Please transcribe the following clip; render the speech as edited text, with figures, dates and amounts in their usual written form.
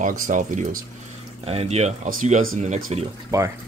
Style videos. And yeah, I'll see you guys in the next video. Bye.